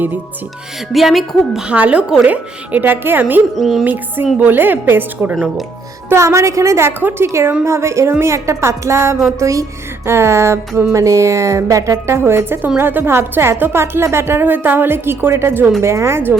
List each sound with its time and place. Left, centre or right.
0.9 s a woman's voice: centre
1.6 s a woman's voice: centre
3.5 s a woman's voice: centre
4.4 s a woman's voice: right
6.1 s a woman's voice: right